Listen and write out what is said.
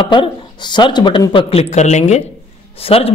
पर search button पर click कर लेंगे। सर्च।